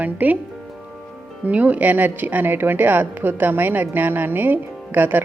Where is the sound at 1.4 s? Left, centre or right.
Right.